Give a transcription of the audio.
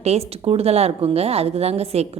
Taste கூடுதலாக இருக்குங்க, அதுக்கு தாங்க சேர்க்குறோம்.